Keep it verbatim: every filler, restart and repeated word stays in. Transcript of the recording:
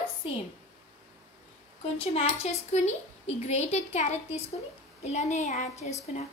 Same కొంచెం add చేసుకుని ఈ గ్రేటెడ్ క్యారెట్ తీసుకుని ఇలానే యాడ్ చేసుకున్నాక.